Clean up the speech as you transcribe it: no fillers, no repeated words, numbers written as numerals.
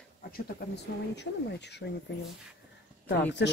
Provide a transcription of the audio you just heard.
А що так, а м'ясного нічого немає, чи що, я не поняла? Так, це.